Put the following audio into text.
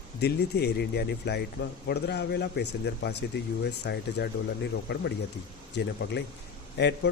દિલ્હીથી એર ઇન્ડિયાની ફ્લાઇટમાં વડોદરા આવેલા પેસેન્જર પાસેથી US 60,000 ડોલરની રોકડ મળી હતી, જેને પગલે એરપોર્ટ.